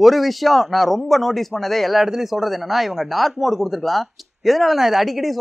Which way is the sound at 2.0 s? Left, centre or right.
Centre.